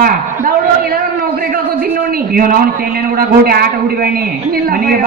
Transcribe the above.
ದೌಡ್ ಹೋಗಿ ನೌಕರಿ ಕಳ್ಕೊತೀನಿ ನೋಡಿ. ಇವ್ ನಾವು ಚೆನ್ನೈನ ಕೂಡ ಗೋಟಿ ಆಟ ಹುಡಿಬೇಣಿ. ಮನೆಗೆ.